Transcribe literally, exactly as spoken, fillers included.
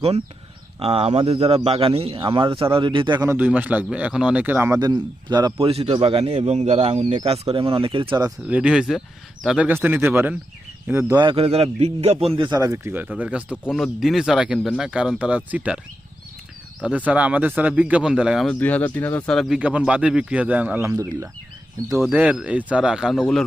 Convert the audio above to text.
দেখুন, আমাদের যারা বাগানি, আমার চারা রেডি হতে এখনও দুই মাস লাগবে। এখন অনেকের আমাদের যারা পরিচিত বাগানি এবং যারা আঙুর নিয়ে কাজ করে এমন অনেকের চারা রেডি হয়েছে, তাদের কাছ থেকে নিতে পারেন। কিন্তু দয়া করে যারা বিজ্ঞাপন দিয়ে চারা বিক্রি করে তাদের কাছ তো কোনো দিনই চারা কিনবেন না, কারণ তারা চিটার। তাদের চারা, আমাদের চারা বিজ্ঞাপন দেওয়া লাগে, আমাদের দুই হাজার তিন হাজার চারা বিজ্ঞাপন বাদে বিক্রি হয়ে যায় আলহামদুলিল্লাহ। কিন্তু ওদের এই চারা, কারণ ওগুলো।